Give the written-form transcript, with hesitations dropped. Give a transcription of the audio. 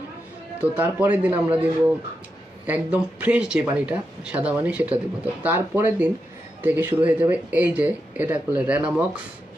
তো তারপরের দিন আমরা দিব একদম ফ্রেশ যে পানিটা, সাদা পানি, সেটা দেবো। তো তারপরের দিন থেকে শুরু হয়ে যাবে এই যে এটা করলে রেনামক্স।